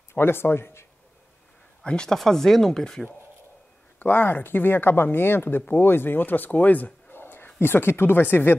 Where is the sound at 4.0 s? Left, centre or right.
Left.